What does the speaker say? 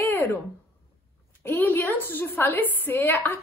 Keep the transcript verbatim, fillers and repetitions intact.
Ele, antes de falecer,